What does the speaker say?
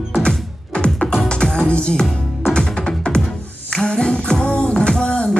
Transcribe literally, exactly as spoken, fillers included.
엇갈리지. 다른 코너와.